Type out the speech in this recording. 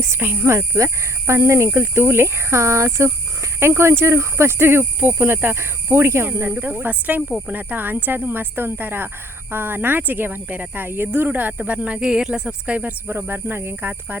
Spend ಮಲ್ಪುವೆ ಪಂದ್ ನಿಂಕುಲು ತೂಲೆ. ಸೊ ಎಂಕ್ ಒಂಚೂರು ಫಸ್ಟಿಗೆ ಪೋಪುನತ ಪೋಡಿಗೆ ಉಂಡು. ಫಸ್ಟ್ ಟೈಮ್ ಪೋಪುನತ ಅಂಚಾದ್ ಮಸ್ತ್ ಒಂಥರ ನಾಚಿಗೆ ಪನ್ಪೆರತ. ಎದುರುಡ ಆತ್ ಬರ್ನಾಗ ಏರ್ಲ ಸಬ್ಸ್ಕ್ರೈಬರ್ಸ್ ಬರೋ ಬರ್ನಾಗ ಎಂಕ್ ಆತ್.